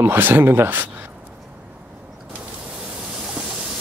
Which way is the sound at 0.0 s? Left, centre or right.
Right.